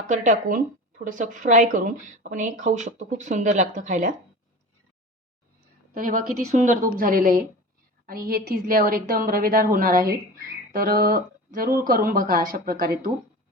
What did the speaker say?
साखर टाकून थोडंसं फ्राय करून आपण हे खाऊ शकतो. खूप सुंदर लागतं खायला. तर हे बघा किती सुंदर तूप झालेलं आहे आणि हे थिजल्यावर एकदम रवेदार होणार आहे. तर जरूर करून बघा अशा प्रकारे तूप.